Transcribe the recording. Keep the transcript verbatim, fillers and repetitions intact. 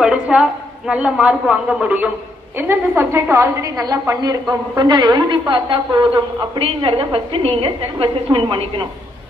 படிச்சா நல்ல மார்க் வாங்க முடியும், எந்தெந்த சப்ஜெக்ட் ஆல்ரெடி நல்லா பண்ணியிருக்கோம், கொஞ்சம் எழுதி பார்த்தா போதும் அப்படிங்கறத ஃபர்ஸ்ட் நீங்க செல்ஃப் அசஸ்மெண்ட் பண்ணிக்கணும்.